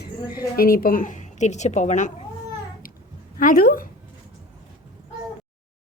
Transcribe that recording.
ഇനിയിപ്പം തിരിച്ചു പോവണം. അതു.